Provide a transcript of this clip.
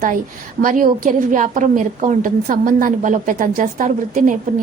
మరియు కెరీర్ వ్యాపారం మెరుగ్గా ఉంటుంది. సంబంధాన్ని బలోపేతం చేస్తారు. వృత్తి నైపుణ్యం.